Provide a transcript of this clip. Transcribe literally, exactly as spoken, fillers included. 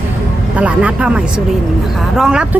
ตลาดนัดผ้าไหมสุรินทร์นะคะ รองรับทุก